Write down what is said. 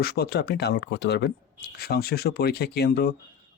প্রবেশপত্র আপনি ডাউনলোড করতে পারবেন। সংশ্লিষ্ট পরীক্ষা কেন্দ্র।